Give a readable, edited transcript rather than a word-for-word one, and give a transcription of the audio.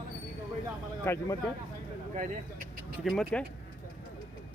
काय किंमत काय? काय? किंमत काय?